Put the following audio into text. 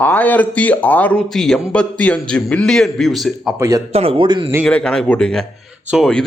1685 million views. அப்போ எத்தனை கோடின்னு நீங்களே கணக்கு போட்டுங்க. ஸோ இது.